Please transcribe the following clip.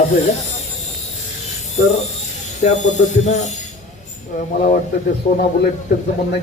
असं आहे का? तर त्या पद्धतीनं मला वाटतं ते सोना बुलेट त्यांचं म्हणणं आहे.